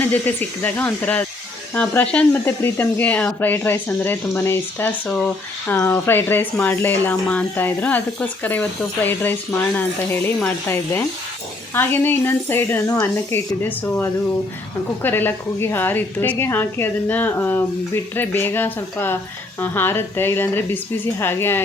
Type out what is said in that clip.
ಜೊತೆ ಸಿಕ್ಕಿದಾಗ ಒಂಥರ. ಪ್ರಶಾಂತ್ ಮತ್ತು ಪ್ರೀತಮ್ಗೆ ಫ್ರೈಡ್ ರೈಸ್ ಅಂದರೆ ತುಂಬಾ ಇಷ್ಟ. So fried rice ಮಾಡಲೇ ಇಲ್ಲ ಅಮ್ಮ ಅಂತ ಇದ್ದರು. ಅದಕ್ಕೋಸ್ಕರ ಇವತ್ತು ಫ್ರೈಡ್ ರೈಸ್ ಮಾಡೋಣ ಅಂತ ಹೇಳಿ ಮಾಡ್ತಾಯಿದ್ದೆ. ಹಾಗೆಯೇ ಇನ್ನೊಂದು ಸೈಡ್ ನಾನು ಅನ್ನಕ್ಕೆ ಇಟ್ಟಿದ್ದೆ. ಸೊ ಅದು ಕುಕ್ಕರೆಲ್ಲ ಕೂಗಿ ಹಾರಿತ್ತು. ಹೇಗೆ ಹಾಕಿ ಅದನ್ನು ಬಿಟ್ಟರೆ ಬೇಗ ಸ್ವಲ್ಪ ಹಾರುತ್ತೆ, ಇಲ್ಲಾಂದರೆ ಬಿಸಿ ಬಿಸಿ ಹಾಗೆ.